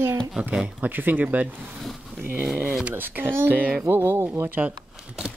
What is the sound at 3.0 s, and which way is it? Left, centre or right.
Speech, right.